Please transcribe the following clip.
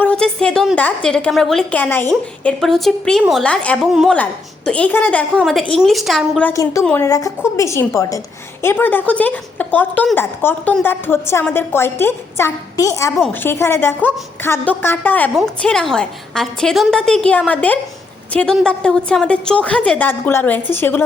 হচ্ছে ছেদন দাঁত, যেটাকে আমরা বলি ক্যানাইন। এরপর হচ্ছে প্রিমোলার এবং মোলার। তো এইখানে দেখো আমাদের ইংলিশ টার্মগুলো কিন্তু মনে রাখা খুব বেশি ইম্পর্টেন্ট। এরপর দেখো যে কর্তন দাঁত, কর্তন দাঁত হচ্ছে আমাদের কয়টি? চারটি, এবং সেখানে দেখো খাদ্য কাটা এবং ছেঁড়া হয়। আর ছেদন দাঁতে গিয়ে আমাদের ছেদন দাঁতটা হচ্ছে আমাদের চোখা যে দাঁতগুলো রয়েছে সেগুলো।